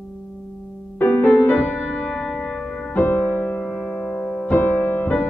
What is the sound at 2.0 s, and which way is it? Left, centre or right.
Music, centre.